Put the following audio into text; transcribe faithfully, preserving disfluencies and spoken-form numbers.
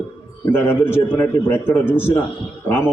ఇందాక అందరూ చెప్పినట్టు ఇప్పుడు ఎక్కడ చూసినా రామ.